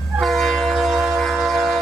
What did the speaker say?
(no speech)